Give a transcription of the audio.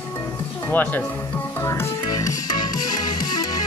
Watch this.